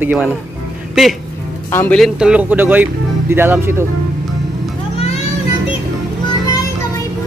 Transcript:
Gimana? Tih, ambilin telur kuda goib di dalam situ. Gak mau, nanti dimarahin sama ibu.